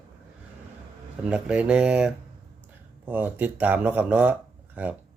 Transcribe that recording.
สำนักใดแน่ พอติดตามเนาะครับเนาะครับ